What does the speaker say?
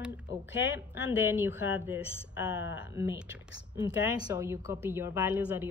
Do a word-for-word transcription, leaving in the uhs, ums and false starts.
Okay, and then you have this uh, matrix. Okay, so you copy your values that you